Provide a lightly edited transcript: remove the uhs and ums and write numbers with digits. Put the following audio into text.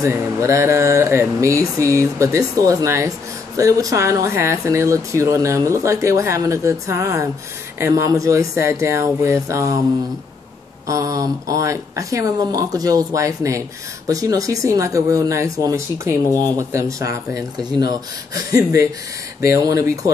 And whatever, and Macy's. But this store is nice. So they were trying on hats and they looked cute on them. It looked like they were having a good time. And Mama Joy sat down with Aunt, I can't remember Uncle Joe's wife name, but you know, she seemed like a real nice woman. She came along with them shopping because, you know, they don't want to be caught.